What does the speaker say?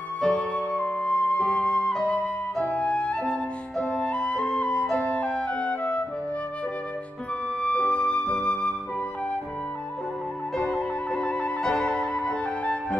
(no speech)